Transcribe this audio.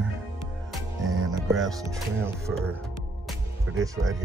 And I grabbed some trim for this right here.